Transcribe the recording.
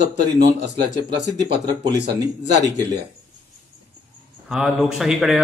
दप्तरी नोंद असल्याचे प्रसिद्धीपत्रक पोलिसांनी जारी केले आहे. हा लोकशाहीकडे.